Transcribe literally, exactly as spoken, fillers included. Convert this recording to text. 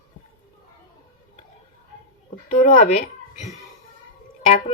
উত্তর হবে এক।